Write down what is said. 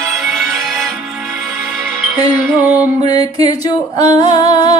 El hombre que yo amo.